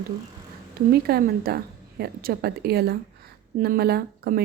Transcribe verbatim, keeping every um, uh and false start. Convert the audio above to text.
तुम्ही काय म्हणता ह्या चपाती याला? न मला कमेंट.